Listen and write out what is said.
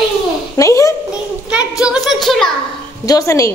नहीं है, जोर से छुड़ा, जोर से नहीं।